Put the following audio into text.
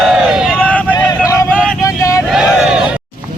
Ramachandra.